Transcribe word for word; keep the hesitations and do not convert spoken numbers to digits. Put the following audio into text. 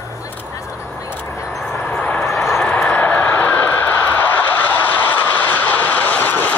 Like that's what they're playing right now.